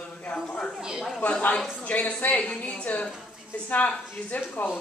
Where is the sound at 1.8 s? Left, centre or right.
Left.